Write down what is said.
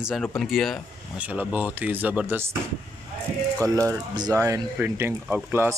Design open किया है, माशाल्लाह बहुत ही ज़बरदस्त colour, design, printing out class.